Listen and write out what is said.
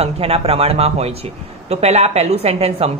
સંખ્યાના પ્રમાણમાં હોય છે. તો પહેલાં આ પહેલું સેન્ટેન્સ સમજો.